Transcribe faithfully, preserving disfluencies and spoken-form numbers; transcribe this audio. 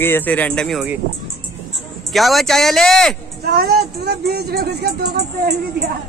ऐसे रैंडम ही होगी। क्या हुआ चाय ले? साले तूने बीच में घुस के दो का पेड़ भी दिया।